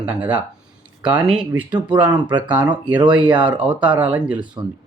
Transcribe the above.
అంటాం కదా. కానీ విష్ణు పురాణం ప్రకారం 26 అవతారాలని తెలుస్తుంది.